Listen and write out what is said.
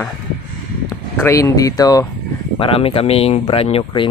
Crane dito. Marami kaming brand new crane.